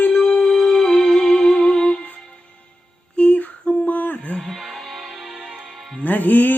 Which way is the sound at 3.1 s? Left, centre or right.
Left.